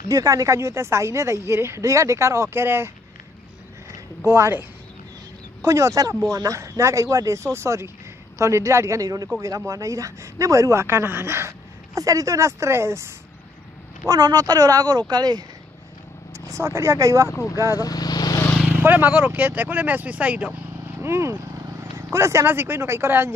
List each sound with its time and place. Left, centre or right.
0.1 s a woman's voice: right
3.9 s a woman's voice: right
12.0 s a woman's voice: right
14.0 s speech: right
16.3 s speech: right
17.3 s speech: left
17.7 s vehicle: left
18.7 s speech: right
21.0 s speech: right